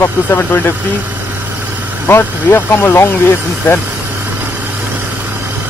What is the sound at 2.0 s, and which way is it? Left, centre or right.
Speech, left.